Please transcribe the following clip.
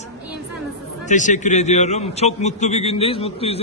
İyiyim, sen nasılsın? Teşekkür ediyorum. Çok mutlu bir gündeyiz. Mutluyuz.